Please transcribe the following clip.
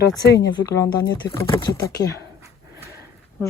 Dekoracyjnie wygląda, nie tylko, wiecie, takie.